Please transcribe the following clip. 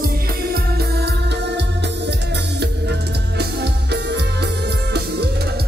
Si mañana terminara, como si fuera.